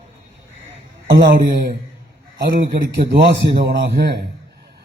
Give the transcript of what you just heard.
அல்லாஹ்வுடைய அருள் கிடைக்க துவா செய்தவனாக.